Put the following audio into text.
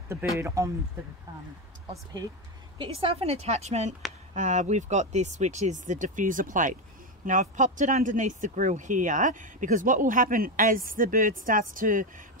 The bird on the Ozpig. Get yourself an attachment. We've got this, which is the diffuser plate. Now I've popped it underneath the grill here because what will happen as the bird starts to